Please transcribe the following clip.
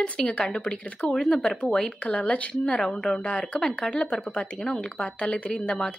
நீங்கள் கண்டுபிடிக்கிறதுக்கு உளுந்தம்பருப்பு ஒயிட் கலரில் சின்ன ரவுண்ட் ரவுண்டாக இருக்கும். அண்ட் கடலைப்பருப்பு பார்த்தீங்கன்னா உங்களுக்கு பார்த்தாலே தெரியும் இந்த மாதிரி.